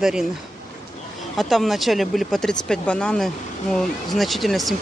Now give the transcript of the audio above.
Мандарины. А там вначале были по 35 бананы. Ну, значительно.